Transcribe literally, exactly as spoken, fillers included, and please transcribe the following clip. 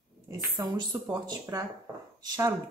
Esses são os suportes para charuto.